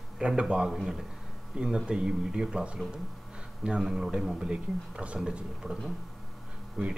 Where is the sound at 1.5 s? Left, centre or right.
Centre.